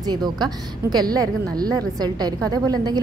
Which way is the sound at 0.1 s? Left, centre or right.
Centre.